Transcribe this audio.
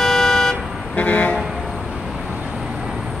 (no speech)